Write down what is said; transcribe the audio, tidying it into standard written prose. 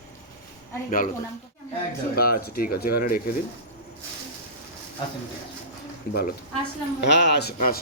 আর একটু ভালো। প্রণাম করতে। আচ্ছা ঠিক আছে, এখানে রেখে দিন। ভালো। আসলাম। হ্যাঁ, আস আস।